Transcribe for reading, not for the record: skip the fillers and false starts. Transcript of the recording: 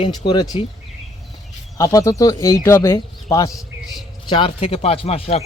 Change করেছি। আপাতত এই টবে 4 থেকে 5 মাস।